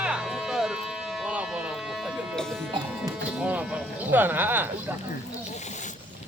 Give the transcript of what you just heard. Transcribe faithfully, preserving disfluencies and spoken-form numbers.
போனா போறான் போனா போறான். கூட்டானா?